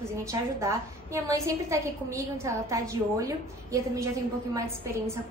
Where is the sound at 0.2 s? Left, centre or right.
Centre.